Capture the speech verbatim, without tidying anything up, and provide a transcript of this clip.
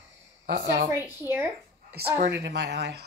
Uh-oh. Stuff right here. I squirted uh, in my eye.